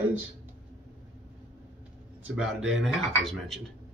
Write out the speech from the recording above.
It's about a day and a half, as mentioned.